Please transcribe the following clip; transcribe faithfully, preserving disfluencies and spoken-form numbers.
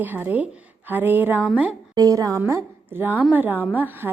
Hare Hare Rama Hare Rama Rama Rama.